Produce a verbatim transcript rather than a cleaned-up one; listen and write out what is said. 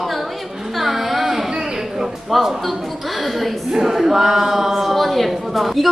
너무 예쁘다. 와우. 떡국도 있어요. 와우. 소원이 예쁘다. 이거.